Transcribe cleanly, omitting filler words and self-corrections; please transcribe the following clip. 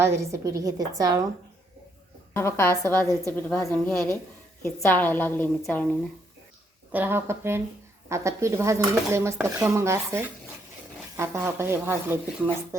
बाजरीचं पीठ घेते चाळून. हा बघा, असं बाजरीचं पीठ भाजून घ्यायले, हे चाळायला लागले मी चाळणीनं. तर हा का फ्रेंड, आता पीठ भाजून घेतलं आहे मस्त खमंग असं. आता हा का हे भाजलं पीठ मस्त.